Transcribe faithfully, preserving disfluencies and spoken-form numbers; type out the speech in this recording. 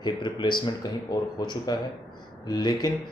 Hip replacement कहीं और हो चुका है, लेकिन।